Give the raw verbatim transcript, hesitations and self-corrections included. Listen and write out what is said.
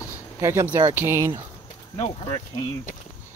Here comes the hurricane. No hurricane.